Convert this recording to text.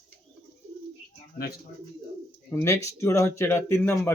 Next. Next জোড়া হচ্ছে এটা 3 নাম্বার।